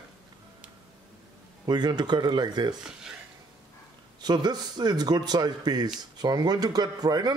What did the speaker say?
We're going to cut it like this. So this is good size piece. So I'm going to cut right in